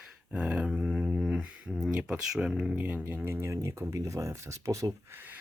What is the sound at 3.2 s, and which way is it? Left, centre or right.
Speech, right.